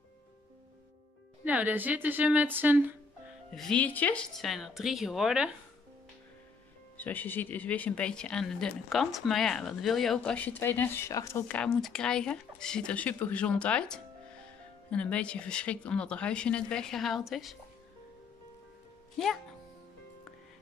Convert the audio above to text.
Nou, daar zitten ze met z'n viertjes. Het zijn er drie geworden. Zoals je ziet is Wish een beetje aan de dunne kant. Maar ja, wat wil je ook als je twee nestjes achter elkaar moet krijgen? Ze ziet er super gezond uit. En een beetje verschrikt omdat haar huisje net weggehaald is. Ja.